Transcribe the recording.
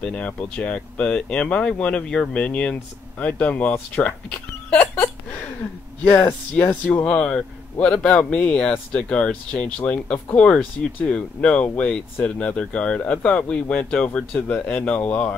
In Applejack, but am I one of your minions? I done lost track. Yes, yes you are. What about me? Asked a guard's changeling. Of course, you too. No, wait, said another guard. I thought we went over to the NLR.